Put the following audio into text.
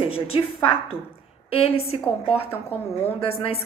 Seja, de fato, eles se comportam como ondas na